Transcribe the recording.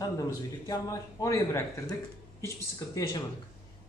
Tanıdığımız bir dükkan var. Oraya bıraktırdık. Hiçbir sıkıntı yaşamadık.